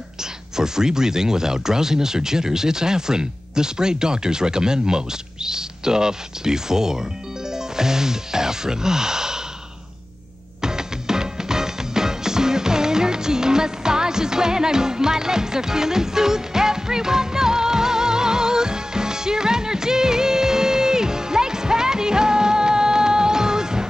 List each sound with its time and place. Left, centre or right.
0.2 s speech: centre
10.6 s music: centre